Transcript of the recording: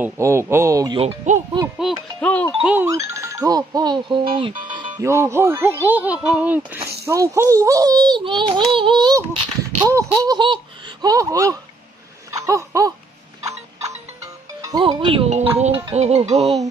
Ho ho yo ho ho ho yo ho ho ho ho yo ho ho ho ho ho yo ho ho ho ho ho ho ho ho ho yo ho ho ho.